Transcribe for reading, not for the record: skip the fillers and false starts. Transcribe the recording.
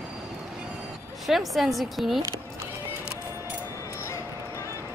Shrimps and zucchini.